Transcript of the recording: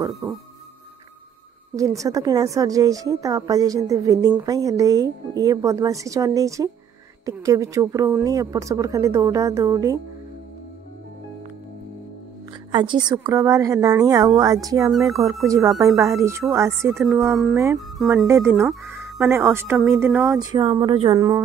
ଘରକୁ। ଜିନିଷ ତ କିଣା ସରିଯାଇଛି। ତା ବାପା ଯାଇଛନ୍ତି ବିଲିଂ ପାଇଁ। ହେଲେ ଇଏ ବଦମାସି ଚଲେଇଛି, ଟିକେ ବି ଚୁପ୍ ରହୁନି, ଏପଟ ସେପଟ ଖାଲି ଦୌଡ଼ା ଦୌଡ଼ି। ଆଜି ଶୁକ୍ରବାର ହେଲାଣି ଆଉ ଆଜି ଆମେ ଘରକୁ ଯିବା ପାଇଁ ବାହାରିଛୁ। ଆସିଥିଲୁ ଆମେ ମଣ୍ଡେ ଦିନ, ମାନେ ଅଷ୍ଟମୀ ଦିନ ଝିଅ ଆମର ଜନ୍ମ।